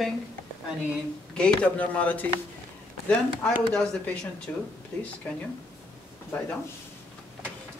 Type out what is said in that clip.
Any gait abnormality. Then I would ask the patient to, please, can you lie down?